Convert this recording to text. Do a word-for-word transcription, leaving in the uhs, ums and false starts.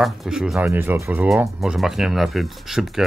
To się już nawet nieźle otworzyło. Może machniemy najpierw szybkę.